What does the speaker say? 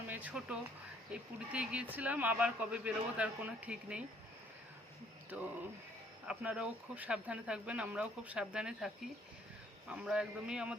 মেয়ে ছোটো, এই পুরীতেই গিয়েছিলাম, আবার কবে বেরোবো তার কোনো ঠিক নেই। তো আপনারাও খুব সাবধানে থাকবেন, আমরাও খুব সাবধানে থাকি। আমরা একদমই আমাদের।